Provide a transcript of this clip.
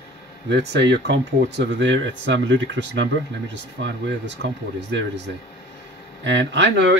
Let's say your COM port's over there at some ludicrous number. Let me just find where this COM port is. There it is there. And I know